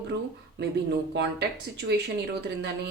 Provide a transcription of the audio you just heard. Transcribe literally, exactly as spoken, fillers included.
May be no contact situation ಇರೋದ್ರಿಂದನೇ.